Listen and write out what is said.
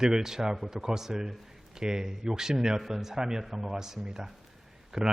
이득을 취하고 또 그것을 이렇게 욕심내었던 사람이었던 것 같습니다. 그러나